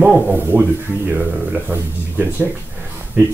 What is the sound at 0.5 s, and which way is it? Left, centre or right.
Speech, right.